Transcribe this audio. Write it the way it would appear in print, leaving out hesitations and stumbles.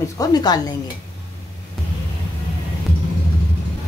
इसको निकाल लेंगे।